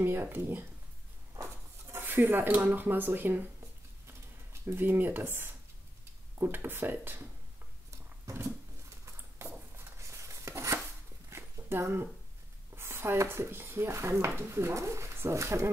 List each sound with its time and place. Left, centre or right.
0.0 s speech: right
1.3 s a sound: right
2.0 s speech: right
4.1 s a sound: right
6.3 s speech: right
8.3 s speech: right
9.0 s a sound: right
12.7 s speech: right
13.8 s speech: right